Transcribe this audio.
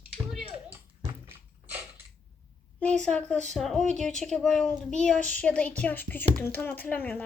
Kıvırıyoruz. Neyse arkadaşlar, o videoyu çekeli bayağı oldu. Bir yaş ya da 2 yaş küçüktüm, tam hatırlamıyorum.